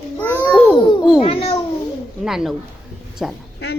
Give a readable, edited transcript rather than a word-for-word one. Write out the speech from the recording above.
ઉ, ઉ, નાનો ઉ. ચાલો.